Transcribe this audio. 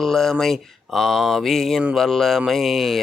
வல்லமை, ஆவியின் வல்லமை.